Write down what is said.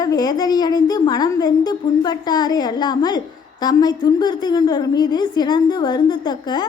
வேதனையடைந்து மனம் வெந்து புண்பட்டாரே அல்லாமல் தம்மை துன்புறுத்துகின்றவர்கள் மீது சினந்து வருந்தத்தக்க.